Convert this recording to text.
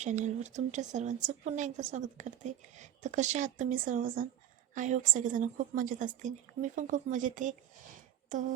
चॅनलवर तुमच्या सर्वांचं पुन्हा एकदा स्वागत करते. तर कसे आहात तुम्ही सर्वजण? I hope सगळेजण खूप मजेत असतील. मी पण खूप मजेत आहे. तर.